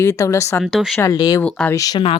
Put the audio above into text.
జీవితంలో సంతోషాలు లేవు. ఆ విషయం నాకు.